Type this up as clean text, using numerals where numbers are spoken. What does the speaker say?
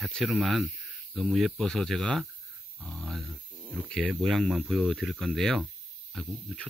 자체로만 너무 예뻐서 제가 이렇게 모양만 보여드릴 건데요. 아이고,